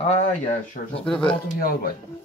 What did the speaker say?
Ah, yeah, sure. There's a bit of a The old way.